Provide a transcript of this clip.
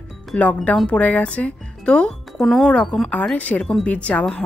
Lockdown পড়ে গেছে, তো কোনো রকম আর সেরকম বিচ যাওয়া।